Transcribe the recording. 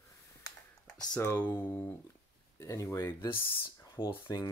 So anyway, this whole thing